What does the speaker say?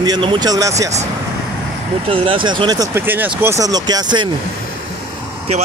Muchas gracias. Muchas gracias. Son estas pequeñas cosas lo que hacen que